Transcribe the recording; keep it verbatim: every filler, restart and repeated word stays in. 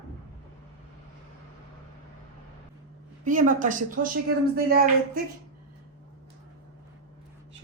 Bir yemek kaşığı toz şekerimizi de ilave ettik.